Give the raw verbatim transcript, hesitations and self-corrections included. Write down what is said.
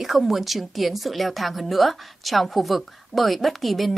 Không muốn chứng kiến sự leo thang hơn nữa trong khu vực bởi bất kỳ bên.